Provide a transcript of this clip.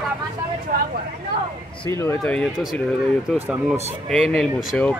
Sí, los de YouTube, sí, los de YouTube, estamos en el Museo